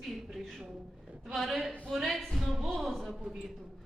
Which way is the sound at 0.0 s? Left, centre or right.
Centre.